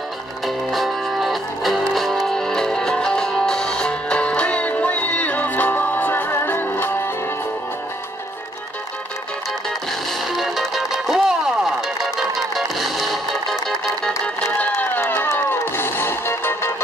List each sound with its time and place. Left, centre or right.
0.7 s music: centre; by 7.1 s left
10.3 s music: centre
14.0 s music: centre; by 16.7 s left